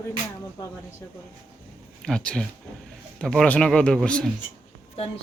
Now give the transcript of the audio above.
করি না, আমার বাবা নেশা করে। আচ্ছা, তা পড়াশোনা কত করছেন? তার।